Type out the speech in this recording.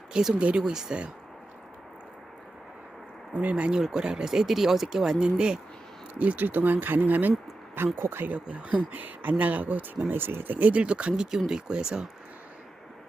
계속 내리고 있어요. 오늘 많이 올 거라 그래서 애들이 어저께 왔는데 일주일 동안 가능하면 방콕 하려고요. 안 나가고 집에만 있을 예정. 애들도 감기 기운도 있고 해서.